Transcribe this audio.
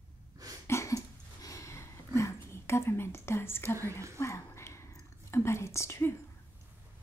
Well, the government does cover it up well, but it's true.